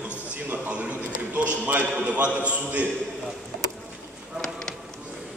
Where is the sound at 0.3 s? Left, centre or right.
Right.